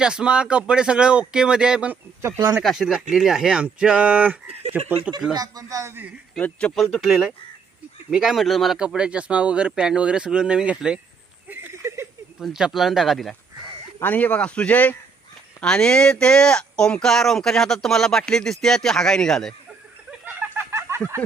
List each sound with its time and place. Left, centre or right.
0.0 s speech: centre
2.6 s speech: centre; by 5.1 s right
5.4 s speech: right
6.4 s speech: left
6.7 s speech: centre
8.8 s speech: centre
11.4 s a sound: right
11.7 s a sound: right
12.5 s speech: centre
14.0 s speech: left
15.6 s speech: centre
20.1 s a sound: centre
20.5 s chicken: right